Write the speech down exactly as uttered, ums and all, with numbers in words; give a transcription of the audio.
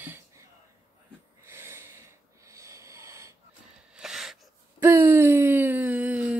Boo.